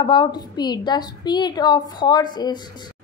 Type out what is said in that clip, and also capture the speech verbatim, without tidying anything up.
About speed. The speed of horse is.